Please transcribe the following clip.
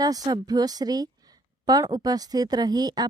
સભ્યોશ્રી પણ ઉપસ્થિત રહી આ.